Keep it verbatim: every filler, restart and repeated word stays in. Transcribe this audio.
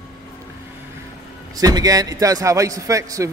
Same again, it does have ice effects, so if